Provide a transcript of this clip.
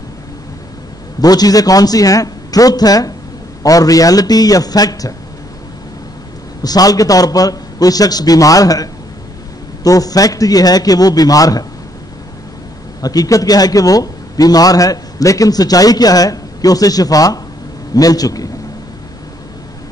दो चीजें कौन सी हैं? ट्रुथ है और रियलिटी या फैक्ट है। मिसाल के तौर पर कोई शख्स बीमार है तो फैक्ट यह है कि वो बीमार है, हकीकत क्या है कि वो बीमार है, लेकिन सच्चाई क्या है कि उसे शिफा मिल चुकी है।